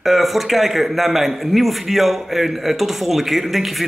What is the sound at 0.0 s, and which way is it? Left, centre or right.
A man's voice, centre.